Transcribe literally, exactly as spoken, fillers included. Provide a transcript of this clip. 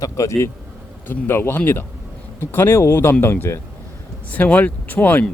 까지 둔다고 합니다. 북한의 오 담당제 생활 초화입니다.